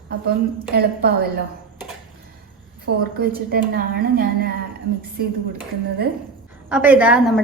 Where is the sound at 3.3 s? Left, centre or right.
Right.